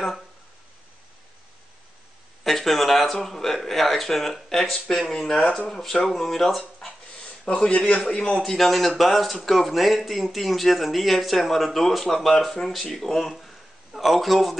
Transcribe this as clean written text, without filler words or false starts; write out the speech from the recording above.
Experimentator, ja, experimentator of zo, hoe noem je dat? Maar goed, je hebt in ieder geval iemand die dan in het basis van het COVID-19 team zit en die heeft zeg maar de doorslagbare functie om ook heel veel